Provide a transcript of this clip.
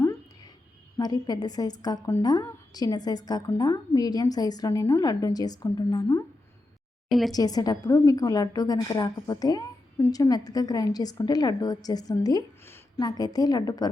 మరి పెద్ద సైజ్ కాకుండా చిన్న సైజ్ కాకుండా మీడియం సైజులో నేను లడ్డూని చేసుకుంటున్నాను. ఇలా చేసేటప్పుడు మీకు లడ్డు కనుక రాకపోతే కొంచెం మెత్తగా గ్రైండ్ చేసుకుంటే లడ్డు వచ్చేస్తుంది. నాకైతే లడ్డు.